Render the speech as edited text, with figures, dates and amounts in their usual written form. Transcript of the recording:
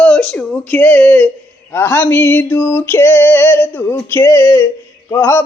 সুখে, আমি দুঃখের দুঃখে। কহ।